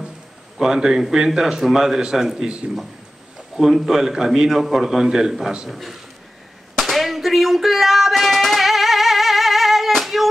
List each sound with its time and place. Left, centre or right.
0.6 s a man's voice: centre
2.6 s speech: right
3.5 s a man's voice: centre
6.8 s a sound: centre